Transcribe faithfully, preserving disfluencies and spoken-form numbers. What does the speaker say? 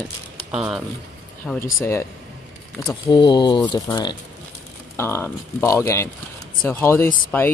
um, how would you say it? That's a whole different, um, ball game. So Holiday Spice.